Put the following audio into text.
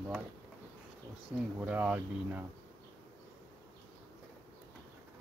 Doar o singură albină.